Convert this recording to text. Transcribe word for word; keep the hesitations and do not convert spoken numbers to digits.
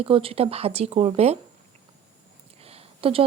কচুটা ভাজি করবে। তো।